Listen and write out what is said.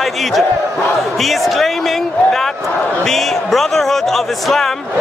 Egypt. He is claiming that the Brotherhood of Islam